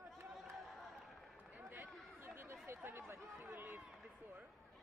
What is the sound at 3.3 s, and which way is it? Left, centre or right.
Run, right.